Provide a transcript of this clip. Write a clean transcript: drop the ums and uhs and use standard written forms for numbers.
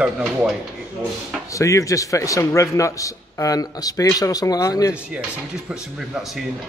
Don't know why it was. So you've just fitted some rivnuts and a spacer or something like that, haven't you? So we just put some rivnuts in.